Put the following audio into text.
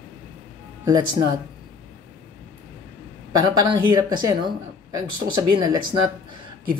Let's not. Parang hirap kasi, no? Gusto ko sabihin na let's not give.